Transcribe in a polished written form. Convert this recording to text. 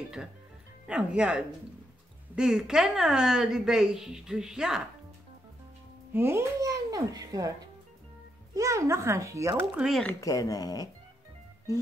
Nou ja, die kennen die beestjes, dus ja. Hé, ja, nou schat. Ja, dan gaan ze je ook leren kennen, hè.